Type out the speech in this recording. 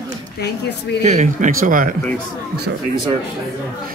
Thank you, sweetie. Okay, thanks a lot. Thanks. Thank you, sir.